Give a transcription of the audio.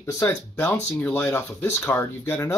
Besides bouncing your light off of this card, you've got another